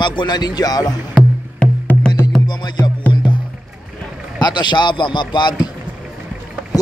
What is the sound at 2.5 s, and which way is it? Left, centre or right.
Music, left.